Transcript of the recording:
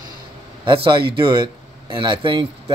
That's how you do it. And I think